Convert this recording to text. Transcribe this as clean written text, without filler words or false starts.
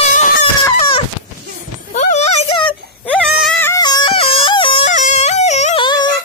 Oh my God!